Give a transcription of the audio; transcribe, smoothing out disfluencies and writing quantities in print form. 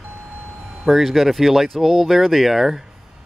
Murray's got a few lights. Oh, there they are.